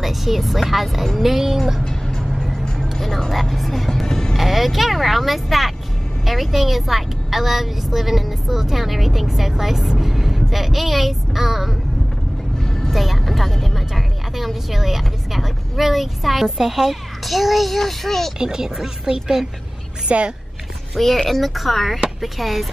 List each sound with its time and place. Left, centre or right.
0.0 s a woman's voice: centre
1.9 s music: centre
3.3 s speech: centre
3.9 s music: centre
4.4 s a woman's voice: centre
12.9 s speech: centre
18.4 s speech: centre
20.1 s a woman's voice: right
20.9 s speech: centre